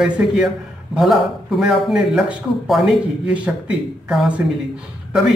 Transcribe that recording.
कैसे किया? भला तुम्हें अपने लक्ष्य को पाने की ये शक्ति कहाँ से मिली? तभी।